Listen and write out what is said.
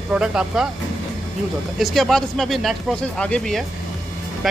Product आपका use होता है। इसके बाद इसमें अभी नेक्स्ट प्रोसेस आगे भी है।